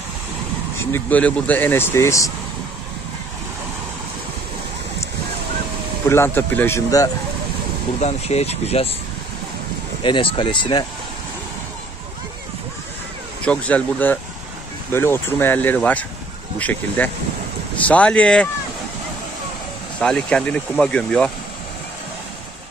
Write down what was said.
Şimdi böyle burada Enes'teyiz. Pırlanta plajında. Buradan şeye çıkacağız. Enez Kalesi'ne. Çok güzel burada böyle oturma yerleri var. Bu şekilde. Salih! Salih kendini kuma gömüyor.